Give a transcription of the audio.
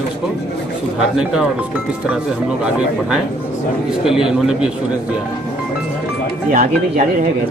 उसको सुधारने का और उसको किस तरह से हम लोग आगे बढ़ाएं, इसके लिए इन्होंने भी एश्योरेंस दिया है। ये आगे भी जारी रहेगा।